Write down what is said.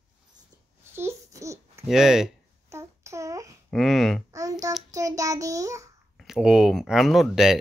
She's sick. Yeah. Doctor. I'm Doctor Daddy. Oh, I'm not dad.